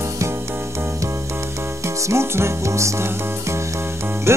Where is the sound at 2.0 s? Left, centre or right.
Right.